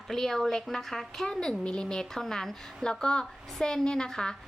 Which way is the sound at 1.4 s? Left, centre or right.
Left.